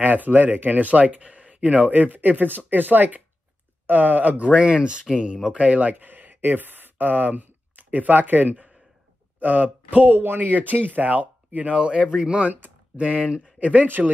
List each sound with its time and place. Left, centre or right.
0.0 s speech: right
4.6 s speech: right
13.2 s speech: right
13.6 s speech: right
13.8 s speech: right